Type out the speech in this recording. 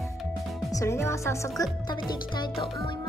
それでは早速食べていきたいと思います。